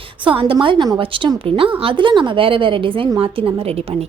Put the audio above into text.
So அந்த மாதிரி நம்ம வச்சிட்டோம் அப்படின்னா அதில் நம்ம வேறு வேறு டிசைன் மாற்றி நம்ம ரெடி பண்ணி.